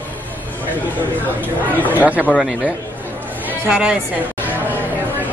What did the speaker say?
Gracias por venir, ¿eh? Se agradece.